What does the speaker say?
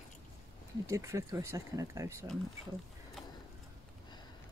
It did flicker a second ago, so I'm not sure.